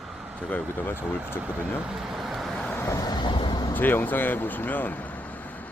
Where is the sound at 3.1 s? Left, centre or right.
Left.